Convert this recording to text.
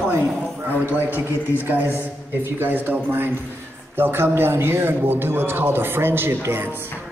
Point, I would like to get these guys, if you guys don't mind, they'll come down here and we'll do what's called a friendship dance.